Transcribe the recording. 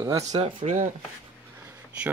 So that's that for that.